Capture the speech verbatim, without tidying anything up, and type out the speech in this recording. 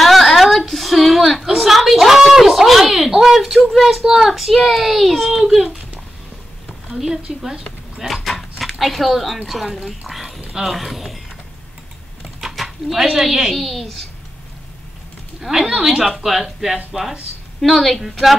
I, I like the same one. A zombie dropped a piece of iron. oh, Oh, I have two grass blocks. Yay! Oh, good. How do you have two grass, grass blocks? I killed um two Endermen. Oh. Why is that yay? I didn't know they dropped gra grass blocks. No, they drop.